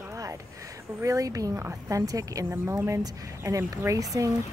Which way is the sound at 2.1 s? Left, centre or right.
Right.